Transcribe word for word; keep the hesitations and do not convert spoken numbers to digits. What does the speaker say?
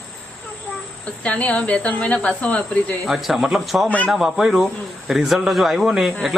પછી ચાની હવે બે ત્રણ મહિના પાછો વાપરી જોઈએ. અચ્છા, મતલબ છ મહિના વાપર્યું, રિઝલ્ટ હજુ આવ્યો નહીં એટલે.